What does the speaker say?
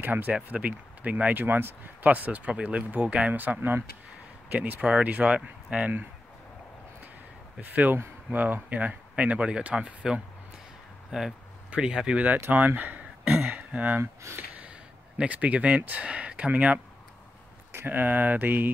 Comes out for the big major ones. Plus there's probably a Liverpool game or something on, getting his priorities right. And with Phil, well, you know, ain't nobody got time for Phil. So pretty happy with that time. Next big event coming up, the